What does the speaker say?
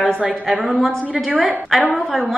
I was like, everyone wants me to do it. I don't know if I want